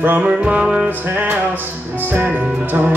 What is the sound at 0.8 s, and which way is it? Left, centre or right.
Music, right.